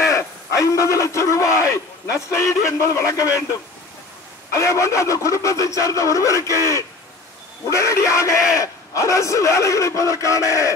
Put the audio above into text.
50 லட்சம் ரூபாய் நஷ்ட ஈடு என்பது வழங்க வேண்டும். அதே போன்று அந்த குடும்பத்தை சேர்ந்த ஒருவருக்கு உடனடியாக அரசு வேலை கிடைப்பதற்கான.